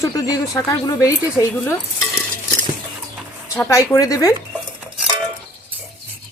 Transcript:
ছোটো যে শাখাগুলো বেরিয়েছে সেইগুলো ছাঁটাই করে দেবেন।